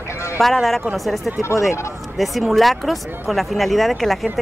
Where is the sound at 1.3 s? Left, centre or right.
Left.